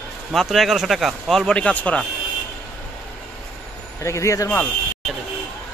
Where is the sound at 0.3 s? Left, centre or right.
Centre.